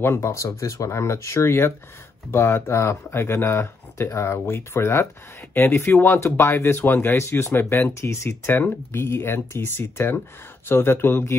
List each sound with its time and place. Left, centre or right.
0.0 s speech: left